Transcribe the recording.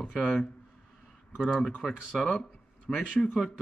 Okay. Go down to quick setup. Make sure you click